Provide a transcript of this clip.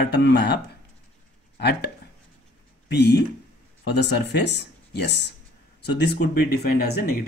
Cartan map at P for the surface S. So this could be defined as a negative.